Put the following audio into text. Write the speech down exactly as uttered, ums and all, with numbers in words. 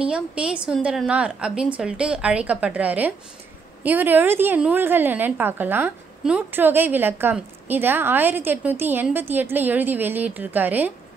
பே சுந்தரனார் அப்படின்னு சொல்லிட்டு அழைக்கப்படுறாரு. இவர் எழுதிய நூல்கள் என்னன்னு பார்க்கலாம். நூற்றொகை விளக்கம், இதை ஆயிரத்தி எட்நூற்றி எண்பத்தி எட்டில் எழுதி வெளியிட்டிருக்காரு.